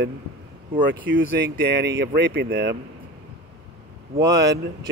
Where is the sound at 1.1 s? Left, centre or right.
Right.